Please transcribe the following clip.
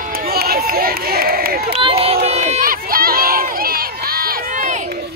Push, Indy! Come on, Indy! Let's go, Indy!